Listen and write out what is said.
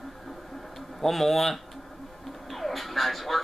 One more. Nice work.